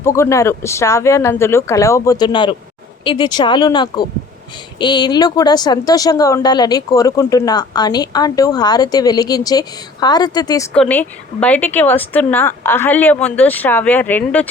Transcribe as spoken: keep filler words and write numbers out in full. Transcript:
ఒప్పుకున్నారు. శ్రావ్యానందులు కలవబోతున్నారు. ఇది చాలు నాకు. ఈ ఇల్లు కూడా సంతోషంగా ఉండాలని కోరుకుంటున్నా అని అంటూ హారతి వెలిగించి హారతి తీసుకొని బయటికి వస్తున్న అహల్య ముందు శ్రావ్య రెండు.